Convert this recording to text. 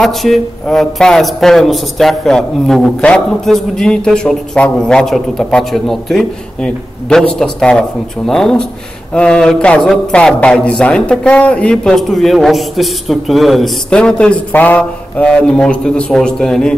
Apache, това е спорено с тях многократно през годините, защото това го влачат от Apache 1.3, нали, доста стара функционалност. Казват, това е by design така и просто вие лошо сте си структурирали системата и затова не можете да сложите, нали,